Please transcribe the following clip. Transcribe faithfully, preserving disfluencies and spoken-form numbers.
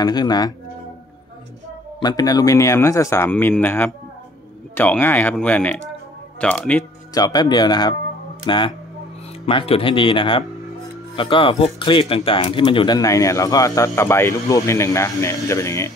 ขึ้นนะ มันเป็นอลูมิเนียมน่าจะสามมิลนะครับ เจาะง่ายครับเพื่อนๆเนี่ย เจาะนิดเจาะแป๊บเดียวนะครับ นะ มาร์กจุดให้ดีนะครับ แล้วก็พวกครีบต่างๆ ที่มันอยู่ด้านในเนี่ย เราก็ตะไบรูปๆนิดนึงนะเนี่ยมันจะเป็นอย่างนี้